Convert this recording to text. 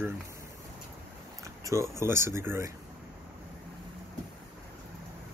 Room to a lesser degree.